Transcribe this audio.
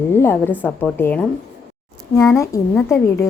എല്ലാവരും സപ്പോർട്ട് ചെയ്യണം. ഞാൻ ഇന്നത്തെ വീഡിയോ.